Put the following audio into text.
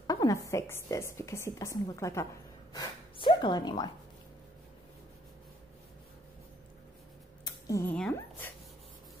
I'm gonna fix this because it doesn't look like a circle anymore. And